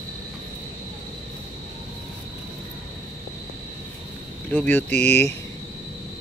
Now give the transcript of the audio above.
Hello, beauty.